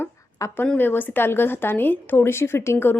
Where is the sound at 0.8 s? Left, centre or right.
Left.